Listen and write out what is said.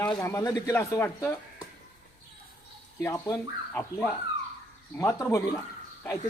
आज आम्हाला देखील असं वाटतं की आपण आपल्या मातृभूमीला काहीतरी.